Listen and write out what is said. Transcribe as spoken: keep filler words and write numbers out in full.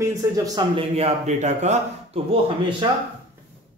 Mean से जब सम लेंगे आप डेटा का तो वो हमेशा।